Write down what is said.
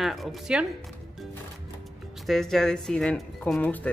Opción. Ustedes ya deciden cómo ustedes.